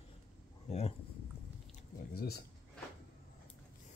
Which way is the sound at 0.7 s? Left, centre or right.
Left.